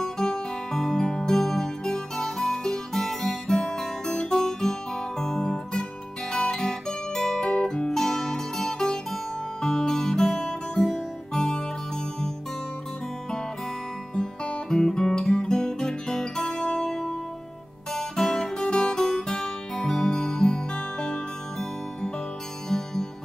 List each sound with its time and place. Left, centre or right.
0.0 s music: centre
3.5 s guitar: centre
5.2 s music: centre
7.9 s music: centre
14.7 s guitar: centre
17.9 s music: centre